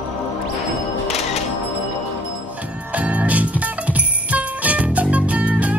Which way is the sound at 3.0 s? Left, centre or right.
Right.